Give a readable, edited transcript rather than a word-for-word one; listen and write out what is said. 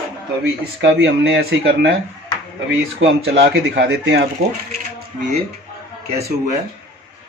तो अभी इसका भी हमने ऐसे ही करना है। अभी इसको हम चला के दिखा देते हैं आपको ये कैसे हुआ है।